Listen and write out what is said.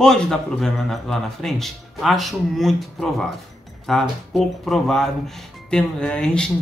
Pode dar problema lá na frente? Acho muito provável, tá? Pouco provável. A gente